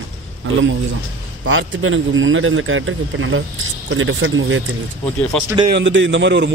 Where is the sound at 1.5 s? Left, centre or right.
Right.